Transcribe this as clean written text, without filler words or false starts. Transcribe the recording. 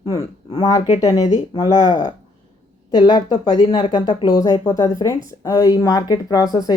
Market అనేది మళ్ళా తెల్లారితో 10:30కంతా close అయిపోతుంది ఫ్రెండ్స్. ఈ మార్కెట్ ప్రాసెస్.